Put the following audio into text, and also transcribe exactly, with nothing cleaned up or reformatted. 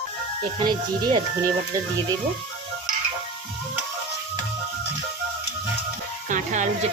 এখানে জিরে আর ধনে বাটাটা দিয়ে দেবো। কাঁঠা আলু যেটা।